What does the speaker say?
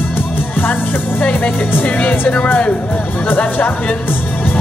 Can Triple K make it 2 years in a row that they're champions?